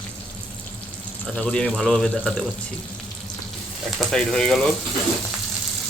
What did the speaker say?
আশা করি আমি ভালোভাবে দেখাতে পারছি। একটা সাইড হয়ে গেল।